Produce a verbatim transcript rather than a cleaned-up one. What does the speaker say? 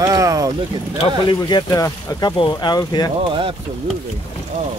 Wow, look at that. Hopefully we get uh, a couple out of here. Oh, absolutely. Oh.